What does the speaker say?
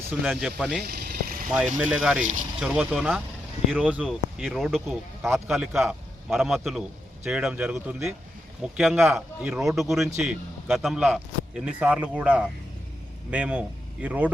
అని చెప్పని మా ఎమ్మెల్యే గారి చొరవతోన ఈరోజు ఈ రోడ్డుకు తాత్కాలిక మరమ్మతులు చేయడం జరుగుతుంది. ముఖ్యంగా ఈ రోడ్డు గురించి గతంలో ఎన్నిసార్లు కూడా మేము ఈ రోడ్డు.